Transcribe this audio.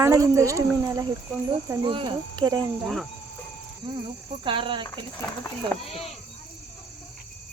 ಗಾಣದಿಂದ ಇಷ್ಟು ಮೀನೆಲ್ಲ ಹಿಡ್ಕೊಂಡು ತಂದಿದ್ರು ಕೆರೆಯಿಂದ. ಉಪ್ಪು ಖಾರ ಕಲಿಸಿ.